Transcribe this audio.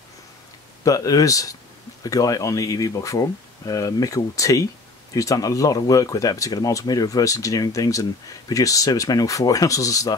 But there is a guy on the EEVblog forum, Mikkel T, who's done a lot of work with that particular multimeter, reverse engineering things, and produced a service manual for it and all sorts of stuff.